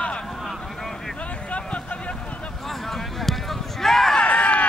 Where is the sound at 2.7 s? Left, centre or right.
Centre.